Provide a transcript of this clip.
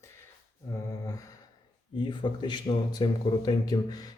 І фактично цим коротеньким.